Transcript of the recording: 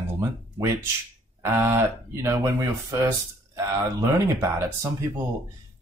Entanglement, which, you know, when we were first learning about it, some people